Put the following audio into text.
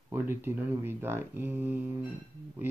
ונתיננו בידיים.